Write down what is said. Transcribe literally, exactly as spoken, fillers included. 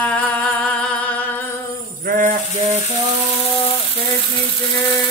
Recht.